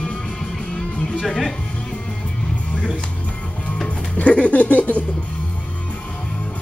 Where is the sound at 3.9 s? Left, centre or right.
Left.